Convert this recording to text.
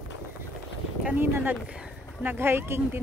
Kanina nag-hiking din.